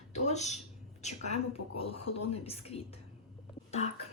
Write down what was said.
Тож чекаємо, поки охолоне бісквіт. Так.